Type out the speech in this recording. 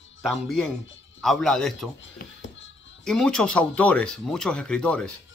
También habla de esto. Y muchos autores, muchos escritores.